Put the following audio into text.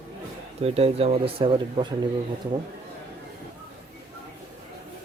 তো এটাই যে আমাদের সেপারেট বসা নেবে প্রথমে।